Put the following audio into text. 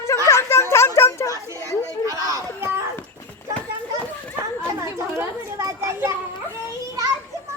থাম থাম থাম থাম থাম।